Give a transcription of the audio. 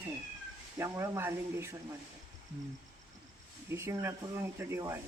आहे, त्यामुळं महालिंगेश्वर म्हणतात. शिंगणापूरहून इथं देव आले.